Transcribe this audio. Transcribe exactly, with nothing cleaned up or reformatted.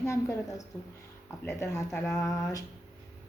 काम करत असतो. आपल्या तर हाताला.